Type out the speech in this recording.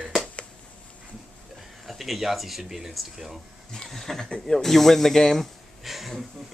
I think a Yahtzee should be an insta-kill. You win the game.